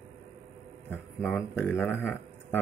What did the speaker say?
นอนตื่นแล้วนะฮะ